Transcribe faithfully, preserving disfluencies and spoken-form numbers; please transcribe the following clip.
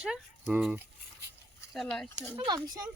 হুম। চলো চলো।